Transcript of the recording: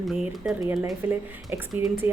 നേരിട്ട് റിയൽ ലൈഫിൽ എക്സ്പീരിയൻസ് ചെയ്യാൻ.